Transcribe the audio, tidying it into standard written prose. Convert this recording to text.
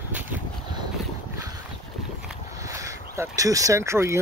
Got two central